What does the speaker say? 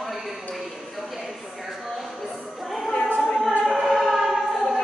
What a good boy he is. Don't get hysterical.